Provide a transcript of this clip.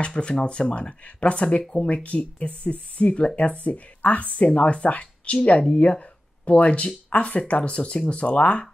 Para o final de semana, para saber como é que esse ciclo, esse arsenal, essa artilharia pode afetar o seu signo solar.